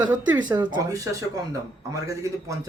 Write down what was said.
সত্যি বিশ্বাস হচ্ছে না। অবিশ্বাস্য কম দাম। আমার কাছে কিন্তু 50।